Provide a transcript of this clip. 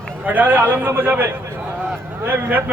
18 આલમને મજા ભાઈ. એ વિવેક.